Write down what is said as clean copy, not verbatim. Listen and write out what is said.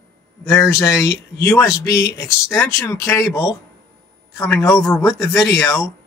There's a USB extension cable coming over with the video.